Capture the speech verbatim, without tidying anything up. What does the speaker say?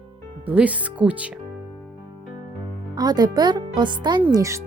Блискуче! А тепер останній.